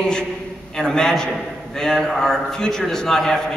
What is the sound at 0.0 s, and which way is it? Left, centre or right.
A man's voice, centre.